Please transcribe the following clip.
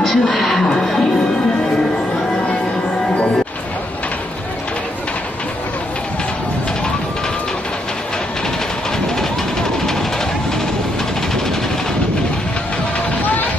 To have you.